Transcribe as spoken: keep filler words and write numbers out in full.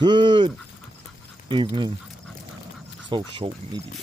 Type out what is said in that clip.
Good evening, social media.